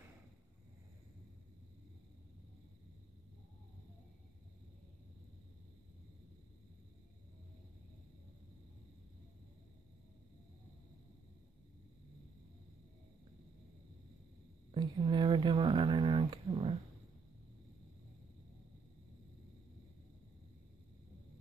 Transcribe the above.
I can never do my eyeliner on camera.